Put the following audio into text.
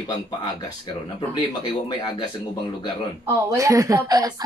Pang paagas karon. Ang problema kay wa may agas ang ubang lugar ron. Oh, wala bitaw, Pres.